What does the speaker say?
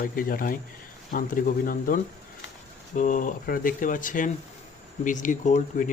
সবাইকে জানাই আন্তরিক অভিনন্দন। তো আপনারা দেখতে পাচ্ছেন বিজলি গোল্ড।